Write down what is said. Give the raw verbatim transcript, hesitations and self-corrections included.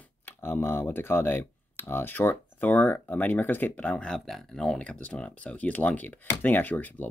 um, uh, what they call it, a uh, short Thor, a Mighty Miracles cape, but I don't have that, and I don't want to cut this one up, so he has a long cape. I think it actually works a little.